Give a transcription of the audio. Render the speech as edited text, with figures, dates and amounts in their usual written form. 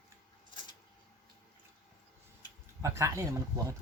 ปลาคะนี่มันขวง